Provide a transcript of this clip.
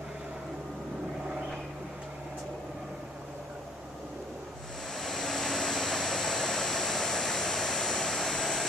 (no speech)